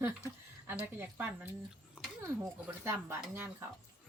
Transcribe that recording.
อันนั้นก็อยากปั้นมัน โหกับบริจำบาทงานเขา